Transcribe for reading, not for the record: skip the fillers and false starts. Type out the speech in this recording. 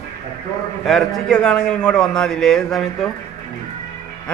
ഇറച്ചിക്കൊക്കെ ആണെങ്കിൽ ഇങ്ങോട്ട് വന്നാൽ മതിയില്ലേ ഏത് സമയത്തും?